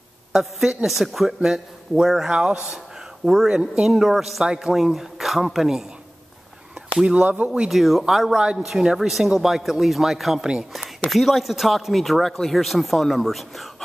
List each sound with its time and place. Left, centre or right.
0.3 s speech: centre
3.9 s speech: centre
7.2 s speech: right
7.7 s speech: centre
8.4 s speech: centre